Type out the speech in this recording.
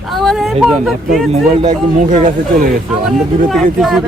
আমার এই ভাইজান, আপনার মোবাইলটা একদম মুখের কাছে চলে গেছে, আমরা দূরে থেকে কিছু।